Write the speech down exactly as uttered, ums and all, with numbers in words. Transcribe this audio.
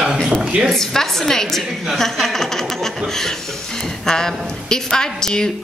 It's fascinating. Um, if I do.